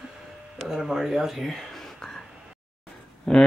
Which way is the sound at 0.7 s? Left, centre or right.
Centre.